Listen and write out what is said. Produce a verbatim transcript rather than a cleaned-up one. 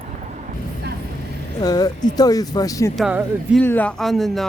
E, I to jest właśnie ta Willa Anna.